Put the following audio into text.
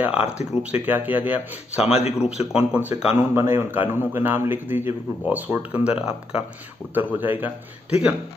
आर्थिक रूप से क्या किया गया, सामाजिक रूप से कौन कौन से कानून बने, उन कानूनों के नाम लिख दीजिए। बिल्कुल बहुत शॉर्ट के अंदर आपका उत्तर हो जाएगा, ठीक है।